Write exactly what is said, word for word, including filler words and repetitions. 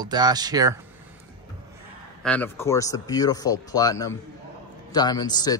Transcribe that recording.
Dash here. And of course, the beautiful platinum diamond stitch.